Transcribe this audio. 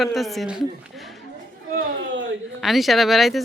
করতেছিল। আনিশারা বেড়াইতে।